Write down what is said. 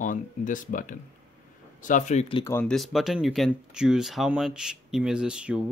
on this button. So after you click on this button, you can choose how much images you